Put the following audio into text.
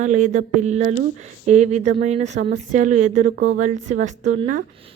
లేదా పిల్లలు ఏ విధమైన సమస్యలు ఎదుర్కోవలసి వస్తున్నా.